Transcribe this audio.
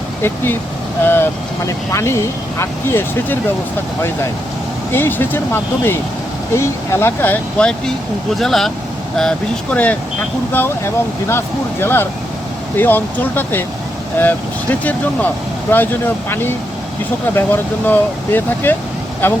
একটি মানে পানি আটকিয়ে সেচের ব্যবস্থা হয়ে যায়। এই সেচের মাধ্যমে এই এলাকায় কয়েকটি উপজেলা, বিশেষ করে ঠাকুরগাঁও এবং দিনাজপুর জেলার এই অঞ্চলটাতে সেচের জন্য প্রয়োজনীয় পানি কৃষকরা ব্যবহারের জন্য পেয়ে থাকে এবং।